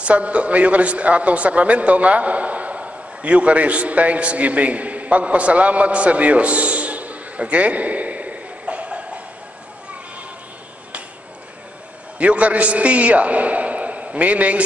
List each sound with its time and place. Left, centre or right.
0.0 s a man's voice: right
12.2 s a man's voice: right